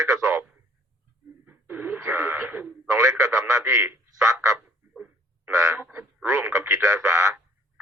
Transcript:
กระสอบ น้องเล็กก็ทำหน้าที่ซักครับ นะร่วมกับจิตอาสา